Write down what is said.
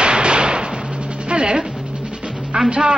Hello. I'm Tara.